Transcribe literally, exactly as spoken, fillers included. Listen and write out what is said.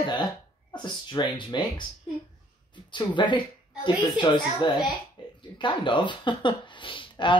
That's a strange mix. Two very different At least it's choices there. Kind of. And